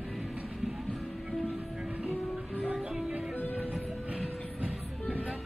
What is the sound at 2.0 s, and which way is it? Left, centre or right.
Music, right.